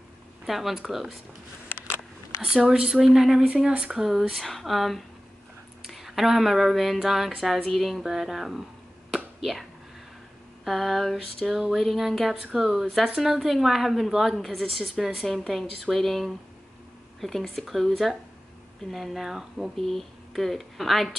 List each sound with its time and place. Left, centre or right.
0.5 s speech: centre
2.4 s speech: centre
3.4 s speech: right
3.9 s speech: centre
4.3 s a woman's voice: centre
9.1 s finger snapping: centre
10.6 s a woman's voice: centre